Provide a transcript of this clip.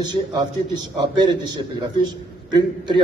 Αυτή της απέριττης επιγραφής πριν 3.